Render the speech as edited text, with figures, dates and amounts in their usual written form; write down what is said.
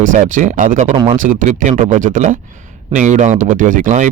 விசாரித்து அதுக்கப்புறம் மனசுக்கு திருப்தின்ற பட்சத்தில் நீங்கள் வீடு வாங்குறதை பற்றி யோசிக்கலாம்.